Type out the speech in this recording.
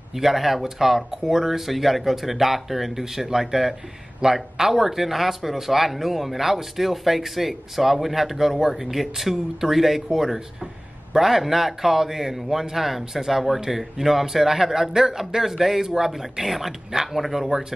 You got to have what's called quarters, so you got to go to the doctor and do shit like that. Like, I worked in the hospital, so I knew them, and I was still fake sick, so I wouldn't have to go to work and get 2 3-day quarters. Bro, I have not called in one time since I worked here. You know what I'm saying? I haven't. There's days where I'll be like, damn, I do not want to go to work today.